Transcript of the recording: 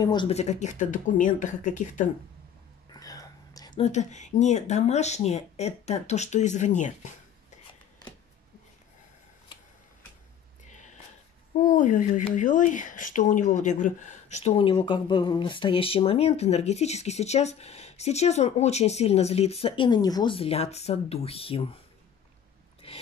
Может быть, о каких-то документах, о каких-то... Но это не домашнее, это то, что извне. Ой-ой-ой-ой-ой, что у него, вот я говорю, что у него как бы в настоящий момент энергетически сейчас он очень сильно злится, и на него злятся духи.